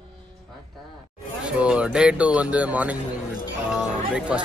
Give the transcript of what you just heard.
So day 2 வந்து morning breakfast.